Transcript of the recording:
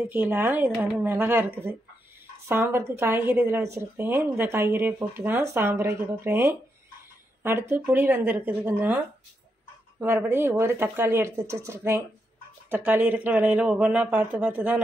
கீழே இதில் வந்து மிளகா இருக்குது. சாம்பாருக்கு காய்கறி இதில் வச்சுருக்கேன். இந்த காய்கறியை போட்டு தான் சாம்பார் வைக்க போகிறேன். அடுத்து புளி வந்துருக்குது கொஞ்சம். மறுபடியும் ஒரு தக்காளி எடுத்து வச்சுருக்கிறேன். தக்காளி இருக்கிற விலையில ஒவ்வொன்றா பார்த்து பார்த்து தான்.